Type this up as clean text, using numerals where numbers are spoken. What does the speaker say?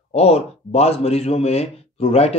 और बाज़ मरीज़ों में प्रुराइटिस।